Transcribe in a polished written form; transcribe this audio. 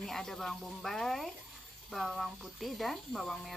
Ini ada bawang bombay, bawang putih, dan bawang merah.